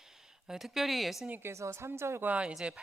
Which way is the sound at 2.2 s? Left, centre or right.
Right.